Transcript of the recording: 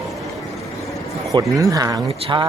ขนหางช้